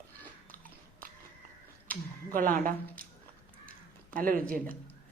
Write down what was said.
കൊള്ളാം കേട്ടോ, നല്ല രുചിയുണ്ട്.